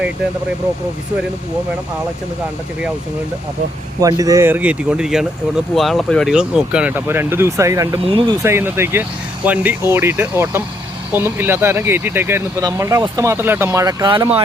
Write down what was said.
ആയിട്ട് എന്താ പറയുക, ബ്രോക്കർ ഓഫീസ് വരെ ഒന്ന് പോകാൻ വേണം. ആളെ ചെന്ന് കാണേണ്ട ചെറിയ ആവശ്യങ്ങളുണ്ട്. അപ്പോൾ വണ്ടി ഇതേ എയർ കയറ്റിക്കൊണ്ടിരിക്കുകയാണ്. ഇവിടുന്ന് പോകാനുള്ള പരിപാടികൾ നോക്കുകയാണ് കേട്ടോ. അപ്പോൾ 2 ദിവസമായി, 2-3 ദിവസമായി ഇന്നത്തേക്ക് വണ്ടി ഓടിയിട്ട് ഓട്ടം ഒന്നും ഇല്ലാത്ത കാരണം കയറ്റിയിട്ടേക്കായിരുന്നു. ഇപ്പോൾ നമ്മളുടെ അവസ്ഥ മാത്രമല്ല കേട്ടോ, മഴക്കാലമായ.